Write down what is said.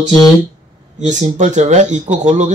Change, ये simple चल रहा है। इको खोलोगे।